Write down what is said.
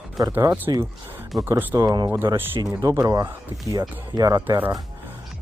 Фертигацію використовуємо водорозчинні добрива, такі як Яра Терра.